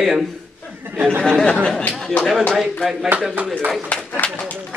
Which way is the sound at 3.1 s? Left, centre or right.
Right.